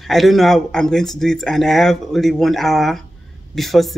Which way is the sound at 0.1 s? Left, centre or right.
Centre.